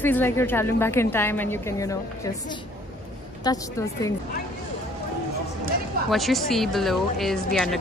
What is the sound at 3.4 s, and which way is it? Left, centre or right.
Speech, centre.